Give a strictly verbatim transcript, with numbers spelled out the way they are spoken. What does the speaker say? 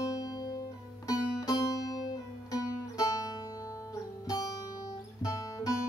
(no speech)